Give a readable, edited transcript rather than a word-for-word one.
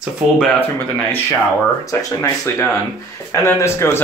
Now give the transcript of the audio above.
It's a full bathroom with a nice shower. It's actually nicely done. And then this goes